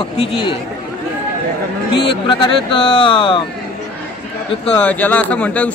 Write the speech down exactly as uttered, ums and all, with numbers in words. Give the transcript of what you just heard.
भक्ती जी आहे ती एक प्रकारे एक ज्याला असं म्हणता येऊ.